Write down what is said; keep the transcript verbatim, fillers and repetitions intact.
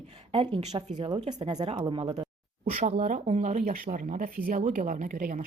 Əl inkişaf fiziologiyası da nəzərə alınmalıdır. Uşaqlara onların yaşlarına və fiziologiyalarına görə yanaşmaq.